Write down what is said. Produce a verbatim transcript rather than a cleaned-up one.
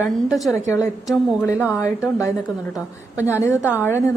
രണ്ട് ചുരക്കകൾ ഏറ്റവും മുകളിലായിട്ട് ഉണ്ടായി നിൽക്കുന്നുണ്ട് കേട്ടോ. അപ്പം ഞാനിത് താഴെ നിന്ന്.